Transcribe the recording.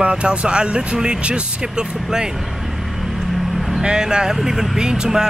My hotel, so I literally just skipped off the plane. And I haven't even been to my